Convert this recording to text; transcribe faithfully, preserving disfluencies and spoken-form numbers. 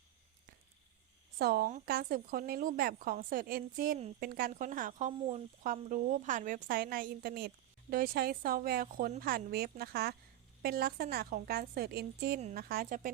สอง. การสืบค้นในรูปแบบของ Search Engine เป็นการค้นหาข้อมูลความรู้ผ่านเว็บไซต์ในอินเทอร์เน็ต โดยใช้ซอฟต์แวร์ค้นผ่านเว็บนะคะ เป็นลักษณะของการ Search Engine นะคะ จะเป็น